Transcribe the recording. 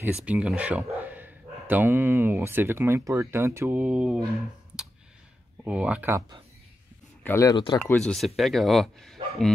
Respinga no chão. Então, você vê como é importante a capa. Galera, outra coisa, você pega, ó, um